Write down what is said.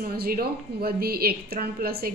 0 વધી 1, 3 પ્લસ 1.